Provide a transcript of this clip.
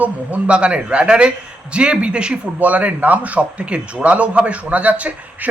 মোহনবাগানের র্যাডারে যে বিদেশি ফুটবলারের নাম সব থেকে জোরালোভাবে শোনা যাচ্ছে।